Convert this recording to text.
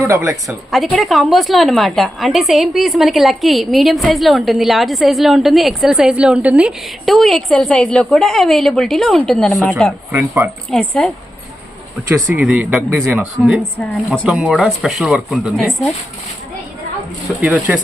Double XL. అది కూడా combos లో అనమాట. అంటే సేమ్ పీస్ మనకి lucky medium size లో ఉంటుంది, లార్జ్ సైజ్ లో ఉంటుంది, ఎక్సెల్ సైజ్ లో ఉంటుంది, 2XL size లో కూడా అవైలబిలిటీలో ఉంటుంది అనమాట. Front part. Yes sir. వచ్చేసి ఇది డక్ డిజైన్ వస్తుంది. మొత్తం కూడా స్పెషల్ వర్క్ ఉంటుంది. Yes sir. So ఇది వచ్చేసి.